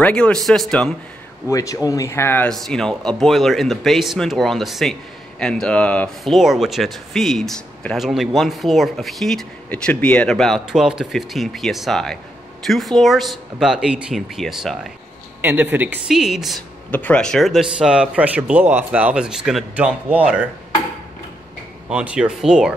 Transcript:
Regular system, which only has, you know, a boiler in the basement or on the same and floor which it feeds, if it has only one floor of heat, it should be at about 12 to 15 psi. Two floors, about 18 psi. And if it exceeds the pressure, this pressure blow-off valve is just going to dump water onto your floor.